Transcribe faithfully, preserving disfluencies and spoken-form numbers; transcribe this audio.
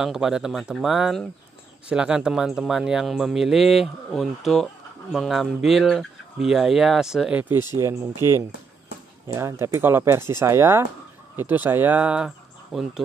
Kepada teman-teman, silakan teman-teman yang memilih untuk mengambil biaya seefisien mungkin ya. Tapi kalau versi saya itu saya untuk